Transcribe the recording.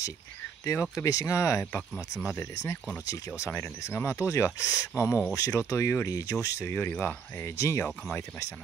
氏で、岡部氏が幕末までですね、この地域を治めるんですが、当時は、もうお城というより城主というよりは、陣屋を構えてましたの。